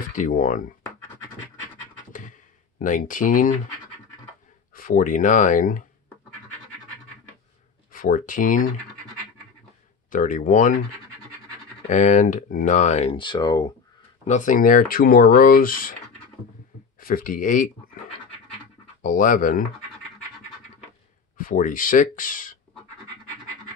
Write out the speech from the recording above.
51, 19, 49, 14, 31, and 9. So nothing there. Two more rows. 58, 11, 46,